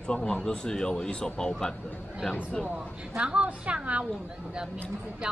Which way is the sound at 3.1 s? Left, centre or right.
Right.